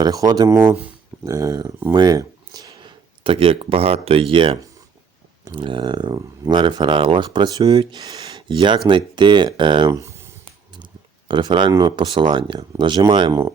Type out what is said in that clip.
Переходимо ми, так як багато є на рефералах працюють, як знайти реферальне посилання. Нажимаємо.